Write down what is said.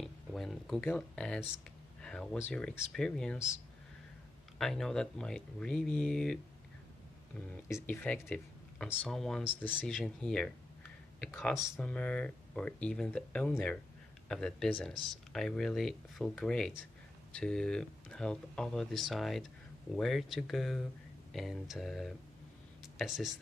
When Google asks, how was your experience? I know that my review is effective on someone's decision here, a customer or even the owner of that business. I really feel great to help others decide where to go and assist.